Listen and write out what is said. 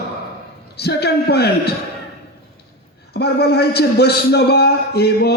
Second point, আবার বলা হয়েছে বৈষ্ণবা এব।